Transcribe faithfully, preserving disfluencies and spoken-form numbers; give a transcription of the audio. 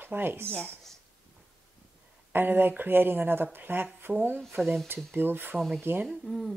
Place? Yes. And are they creating another platform for them to build from again? Mm.